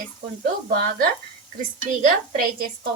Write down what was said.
వేసుకుంటూ బాగా క్రిస్పీగా ఫ్రై చేసుకోవాలి.